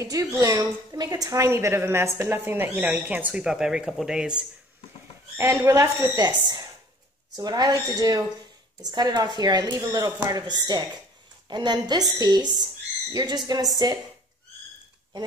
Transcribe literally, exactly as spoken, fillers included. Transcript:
They do bloom. They make a tiny bit of a mess, but nothing that, you know, you can't sweep up every couple days. And we're left with this. So what I like to do is cut it off here. I leave a little part of a stick. And then this piece, you're just gonna sit in